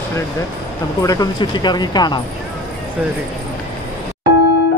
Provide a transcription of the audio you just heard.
ഉണ്ട്. നമുക്കിവിടെയൊക്കെ ഒന്ന് ചുറ്റിക്കറങ്ങി കാണാം. ശരി.